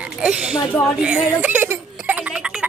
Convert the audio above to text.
My body made of I like it.